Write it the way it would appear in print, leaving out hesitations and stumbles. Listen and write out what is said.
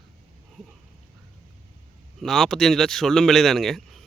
45 லட்சம் சொல்லும் விலை தானுங்க.